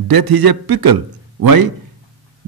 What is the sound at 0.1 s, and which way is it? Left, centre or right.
A man's voice, right.